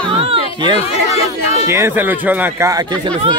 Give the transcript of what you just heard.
¿Quién se luchó en la cara? ¿Quién se luchó?